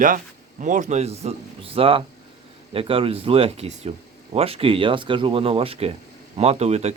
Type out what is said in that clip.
Можна за, як кажуть, з легкістю. Важкий, я скажу, воно важке. Матовий такий.